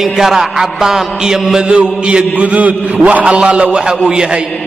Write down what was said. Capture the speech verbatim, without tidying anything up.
Karaa caddaan iyo madow iyo guduud, wax allaala waxa uu yahay.